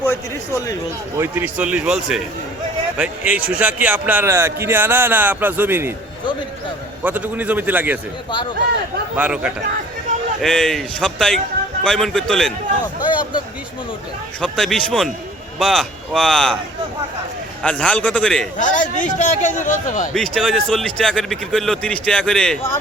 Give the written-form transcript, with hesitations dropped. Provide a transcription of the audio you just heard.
35-40 বলছে। 35-40 বলছে। ভাই, এই শসা কি আপনার কিনে আনা না আপনার জমির? কতটুকুনি জমিতে লাগিয়েছে? 12 কাঠা। এই সপ্তাহে কয় মন করে তোলেন? সপ্তাহে আপনার 20 মন ওঠে। সপ্তাহে 20 মন? বাহ বাহ। আর ঝাল কত করে? 20 টাকা কেজি বলছে ভাই। 20 টাকা করে, 40 টাকা করে বিক্রি করলো, 30 টাকা করে।